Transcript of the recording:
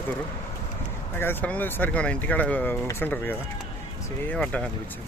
నాకు అది సడన్గా సరిగ్గా మన ఇంటికాడ వస్తుంటారు కదా, సేమ్ అంటా అనిపించింది.